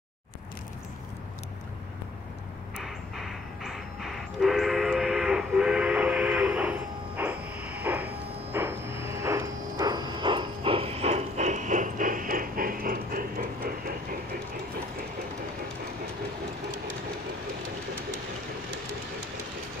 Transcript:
(no speech)